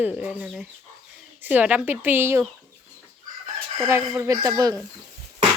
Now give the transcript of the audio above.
เลยนั่นเลย เสือดำปิดปีอยู่ ตัวใดก็บ่เป็นตะเบิ่ง